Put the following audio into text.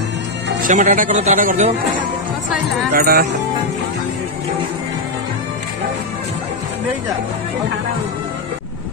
ଶ୍ୟାମା, ଟାଟା କରିଦो, ଟାଟା କରିଦିଅ, ଟାଟା।